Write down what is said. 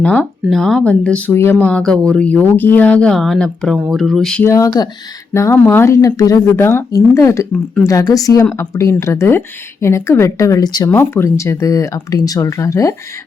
நான் வந்து சுயமாக ஒரு யோகியாக ஆனப்புறம், ஒரு ருஷியாக நான் மாறின பிறகுதான் இந்த ரகசியம் அப்படின்றது எனக்கு வெட்ட வெளிச்சமாக புரிஞ்சது அப்படின்னு சொல்கிறாரு.